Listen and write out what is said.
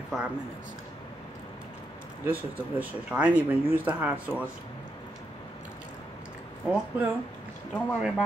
5 minutes. This is delicious. I ain't even used the hot sauce. Or will. Don't worry about